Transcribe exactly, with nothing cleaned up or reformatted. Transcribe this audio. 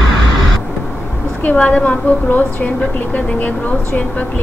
इसके बाद हम आपको क्रॉस चेन पर क्लिक कर देंगे। क्रॉस चेन पर क्लिक।